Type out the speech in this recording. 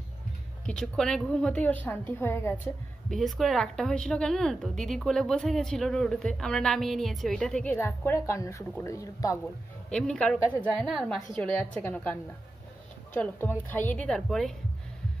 কিছুক্ষণের ঘুম হতেই ওর শান্তি হয়ে গেছে। বিশেষ করে রাগটা হয়েছিল কেন জানো তো, দিদির কোলে বসে গেছিলো রোডতে, আমরা নামিয়ে নিয়েছি, ওইটা থেকে রাগ করে কান্না শুরু করে দিয়েছিল। পাগল, এমনি কারোর কাছে যায় না, আর মাসি চলে যাচ্ছে কেন কান্না। চলো তোমাকে খাইয়ে দিই, তারপরে।